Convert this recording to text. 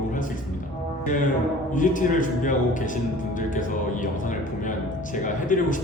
할 수 있습니다. 지금 UDT를 준비하고 계신 분들께서 이 영상을 보면 제가 해드리고